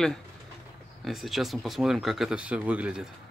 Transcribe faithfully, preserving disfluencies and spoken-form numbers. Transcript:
И сейчас мы посмотрим, как это все выглядит.